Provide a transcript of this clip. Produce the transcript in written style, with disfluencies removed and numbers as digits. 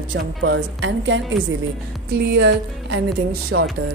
Jumpers and can easily clear anything shorter.